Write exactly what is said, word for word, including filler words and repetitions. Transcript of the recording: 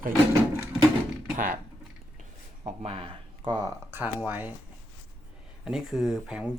ก็หยิบ ถาด ออกมาก็ค้างไว้ อันนี้คือแผง